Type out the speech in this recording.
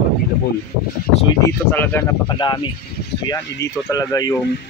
Available. So dito talaga napakadami. So yan, dito talaga yung